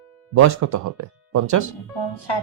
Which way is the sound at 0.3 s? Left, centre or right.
Right.